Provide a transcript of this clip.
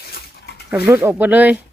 แบบรุดออกหมดเลย